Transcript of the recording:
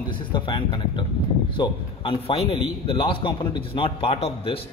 This is the fan connector. So, and finally, the last component which is not part of this